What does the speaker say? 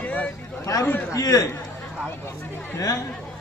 સારું જ કીએ. હે.